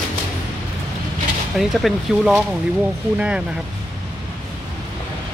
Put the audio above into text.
อันนี้จะเป็นคิ้วล้อของรีโวคู่หน้านะครับ